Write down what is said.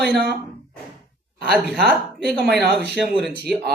ఆధ్యాత్మికమైన విషయం గురించి.